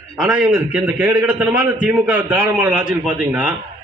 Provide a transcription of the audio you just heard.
ஆனால் இவங்க இந்த கேடுகடத்தனமான திமுக திராவிட மாடல் ஆட்சியில் பார்த்தீங்கன்னா